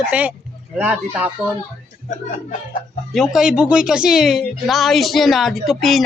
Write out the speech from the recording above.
Pe. Wala, di tapon. Yung kay Bugoy kasi, naayos niya na, dito.